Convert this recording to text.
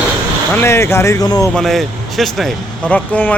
মানে গাড়ির কোনো মানে শেষ নাই। রকম।